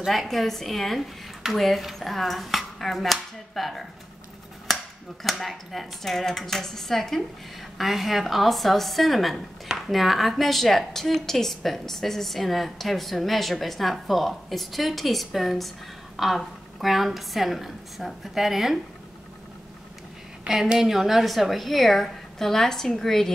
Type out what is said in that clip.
That goes in with our melted butter. We'll come back to that and stir it up in just a second. I have also cinnamon. Now I've measured out 2 teaspoons. This is in a tablespoon measure, but it's not full. It's 2 teaspoons of ground cinnamon. So put that in. And then you'll notice over here, the last ingredient.